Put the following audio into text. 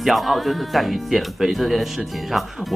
骄傲，就是在于减肥这件事情上。我。